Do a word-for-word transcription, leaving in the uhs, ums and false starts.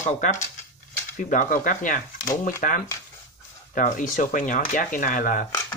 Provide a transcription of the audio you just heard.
Cao cấp, phím đỏ cao cấp nha, bốn mươi tám. Rồi i ét ô khoen nhỏ, giá cái này là.